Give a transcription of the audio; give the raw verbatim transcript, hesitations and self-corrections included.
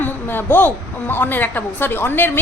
বউ, অন্যের একটা বউ, সরি, অন্যের মেয়ে।